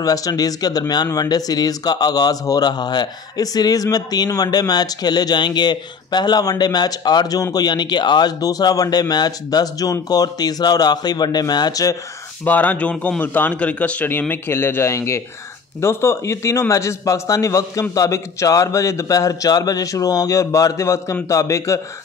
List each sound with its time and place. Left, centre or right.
0.0 s speech: left
12.4 s a man's voice: centre; by 21.8 s left